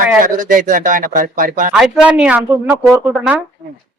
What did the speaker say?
అభివృద్ధి అవుతుంది అంటే ఆయన పరిపాలన అవుతుందని నేను అనుకుంటున్నా, కోరుకుంటున్నా.